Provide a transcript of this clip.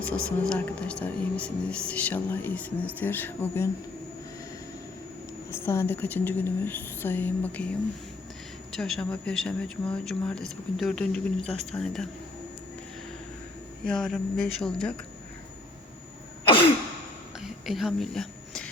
Nasılsınız arkadaşlar? İyi misiniz? İnşallah iyisinizdir. Bugün hastanede kaçıncı günümüz? Sayayım bakayım. Çarşamba, Perşembe, Cuma, Cumartesi. Bugün dördüncü günümüz hastanede. Yarın 5 olacak. Ay, elhamdülillah.